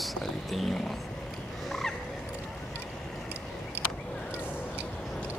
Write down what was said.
Ali tem uma.